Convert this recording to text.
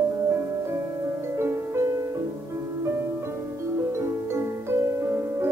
(no speech)